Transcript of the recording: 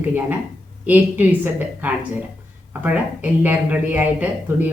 ഞാൻ A to Z കാണിച്ചു തരാം. അപ്പോൾ എല്ലാവരും റെഡിയായിട്ട് തുണി.